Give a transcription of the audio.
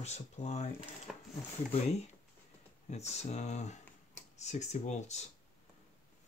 Supply of eBay. It's 60 volts.